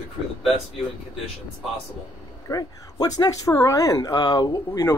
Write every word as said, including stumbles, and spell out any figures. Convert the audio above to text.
The crew the best viewing conditions possible. Great. What's next for Orion? Uh, you know.